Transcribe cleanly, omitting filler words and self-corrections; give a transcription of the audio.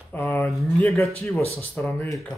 негатива со стороны.